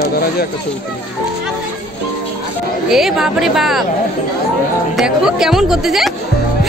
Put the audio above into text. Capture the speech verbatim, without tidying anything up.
দাঁড়া যে একটা ছবি তুলি। এ বাপরে বাপ, দেখো কেমন করতে যায়।